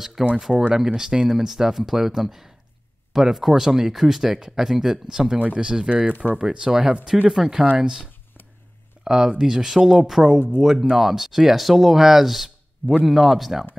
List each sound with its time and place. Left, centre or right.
0.0 s speech: centre